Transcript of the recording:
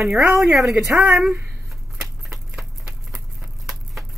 On your own, you're having a good time.